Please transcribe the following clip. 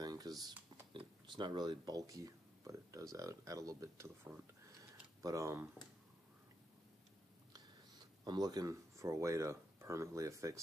Because it's not really bulky, but it does add a little bit to the front. But I'm looking for a way to permanently affix.